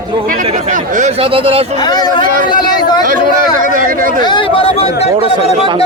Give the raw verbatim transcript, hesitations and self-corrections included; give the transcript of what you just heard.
সাত হাজার আটশো টাকা। বড় সাইজের।